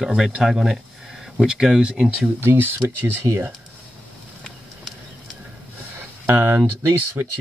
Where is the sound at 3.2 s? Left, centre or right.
Right.